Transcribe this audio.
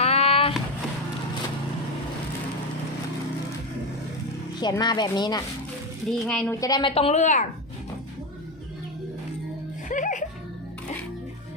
เขียนมาแบบนี้น่ะ ดีไงหนูจะได้ไม่ต้องเลือก